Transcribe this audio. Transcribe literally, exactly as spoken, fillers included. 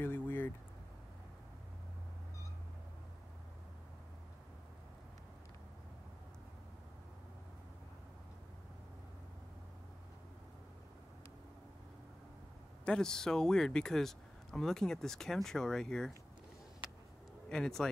Really weird. That is so weird because I'm looking at this chemtrail right here and it's like